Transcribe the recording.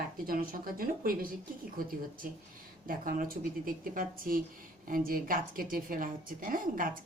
বাড়তি জনসংখ্যার জন্য পরিবেশে কি কি ক্ষতি হচ্ছে। দেখো, আমরা ছবিতে দেখতে পাচ্ছি যে গাছ কেটে ফেলা হচ্ছে, তাই না? গাছ।